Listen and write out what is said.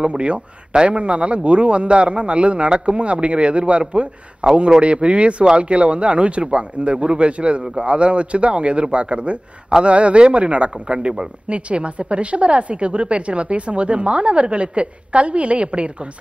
முடியும். டைம் என்னன்னாலும் குரு வந்தாருன்னா நல்லது நடக்கும் அப்படிங்கிற எதிர்பார்ப்பு அவங்களுடைய ப்ரீவியஸ் வாழ்க்கையில வந்து அனுபவிச்சிருப்பாங்க. இந்த குரு பயிற்சியில இருக்கும், அதை வச்சு தான் அவங்க எதிர்பார்க்கறது. அது அதே மாதிரி நடக்கும் கண்டிப்பாக. நிச்சயமா சார். இப்ப ரிஷபராசிக்கு குரு பயிற்சி நம்ம பேசும்போது மாணவர்களுக்கு கல்வியில எப்படி இருக்கும்?